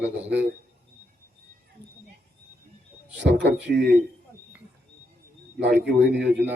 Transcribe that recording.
झालं. सरकारची लाडकी बहीण योजना.